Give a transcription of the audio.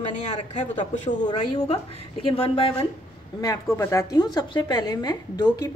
मैंने यहाँ रखा है वो तो आपको शो हो रहा ही होगा, लेकिन one by one मैं आपको बताती हूँ। सबसे पहले मैं डो की।